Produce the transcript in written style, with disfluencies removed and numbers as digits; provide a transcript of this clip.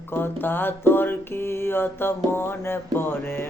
কথা তোর কি অত মনে পড়ে?